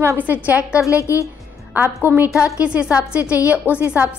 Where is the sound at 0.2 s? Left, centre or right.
Right.